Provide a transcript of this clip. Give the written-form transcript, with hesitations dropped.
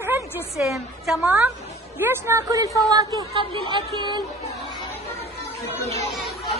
الجسم، تمام؟ ليش ناكل الفواكه قبل الأكل؟